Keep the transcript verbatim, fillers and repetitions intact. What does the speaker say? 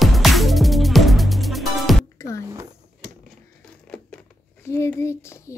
Oh my God guys, ये देखिए।